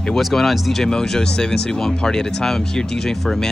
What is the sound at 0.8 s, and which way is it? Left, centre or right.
Speech, centre.